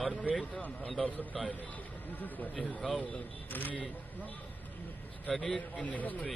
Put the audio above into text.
Garbage and also toilet. This is how we studied in history.